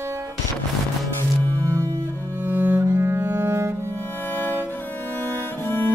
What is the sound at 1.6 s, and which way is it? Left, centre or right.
Cello, right.